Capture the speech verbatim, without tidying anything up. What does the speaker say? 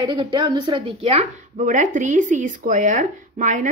കിട്ടുക ഒന്ന് ശ്രദ്ധിക്കുക. അപ്പോൾ ഇവിടെ three c square minus.